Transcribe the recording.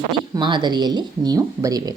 ರೀತಿ ಮಾದರಿಯಲ್ಲಿ ನೀವು ಬರಿಬೇಕು.